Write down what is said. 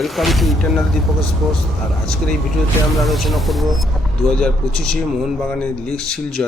Welcome to Eternal Dipak Sports. আর আজকের এই ভিডিওতে আমরা আলোচনা করব 2025-এ মোহনবাগানের লিগ শিল্ড জয়।